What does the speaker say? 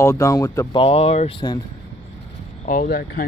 All done with the bars and all that kind.